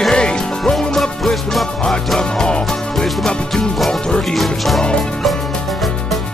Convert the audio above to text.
Hey, roll 'em up, twist 'em up, hot tub haul. Twist 'em up a tune called Turkey in a Straw.